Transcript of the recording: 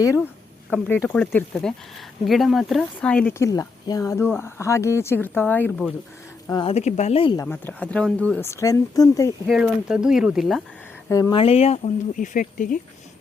ಬೇರು ಕಂಪ್ಲೀಟ್ ಕೊಳ್ತಿರ್ತದೆ, ಗಿಡ ಮಾತ್ರ ಸಾಯಲಿಕ್ಕಿಲ್ಲ, ಅದು ಹಾಗೆಯೇ ಚಿಗುರ್ತಾ ಇರ್ಬೋದು. ಅದಕ್ಕೆ ಬಲ ಇಲ್ಲ ಮಾತ್ರ, ಅದರ ಒಂದು ಸ್ಟ್ರೆಂತ್ ಅಂತ ಹೇಳುವಂಥದ್ದು ಇರುವುದಿಲ್ಲ. ಮಳೆಯ ಒಂದು ಇಫೆಕ್ಟಿಗೆ.